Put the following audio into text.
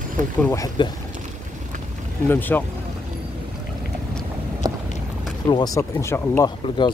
ويكون واحد الممشى في الوسط ان شاء الله في ال gazon.